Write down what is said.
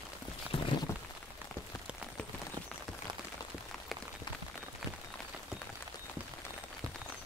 (no speech)